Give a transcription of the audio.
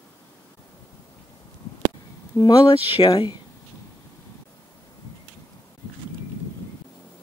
Молочай.